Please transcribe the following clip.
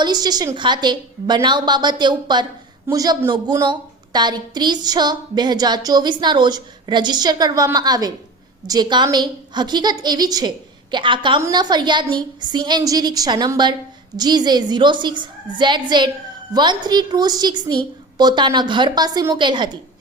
Police station ખાતે બનાવ બાબતે ઉપર મુજબનો ગુનો તારીખ 30/6/2024ના રોજ રજીસ્ટર કરવામાં આવેલ. જે કામે હકીકત એવી છે કે આ કામના ફરિયાદની સીએનજી રિક્ષા number GJ 06 ZZ 1326ની પોતાના ઘર પાસે મૂકેલ હતી.